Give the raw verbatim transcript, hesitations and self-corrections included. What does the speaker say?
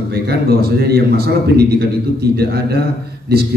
Sampaikan bahwasanya yang masalah pendidikan itu tidak ada diskriminasi.